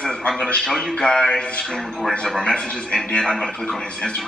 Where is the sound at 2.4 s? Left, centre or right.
Left.